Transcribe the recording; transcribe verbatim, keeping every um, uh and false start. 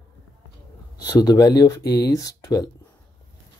So the value of A is twelve.